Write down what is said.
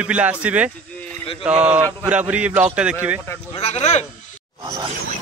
ପିଲା ଆସିବେ, ତ ପୁରାପୁରି ବ୍ଲଗ୍ଟା ଦେଖିବେ।